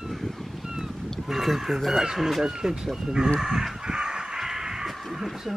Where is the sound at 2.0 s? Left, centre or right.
Centre.